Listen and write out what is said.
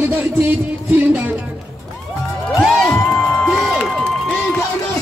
Solidarität. Vielen Dank. Hoch die Internationale!